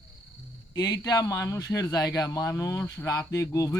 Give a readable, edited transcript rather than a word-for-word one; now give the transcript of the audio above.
এইটা মানুষের জায়গা, মানুষ রাতে গভীর।